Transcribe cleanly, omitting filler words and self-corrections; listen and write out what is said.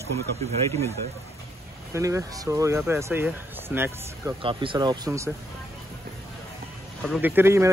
में काफ़ी वैरायटी मिलता है। एनीवे सो यहाँ पे ऐसा ही है, स्नैक्स का काफ़ी सारा ऑप्शन है। आप लोग देखते रहिए मेरा।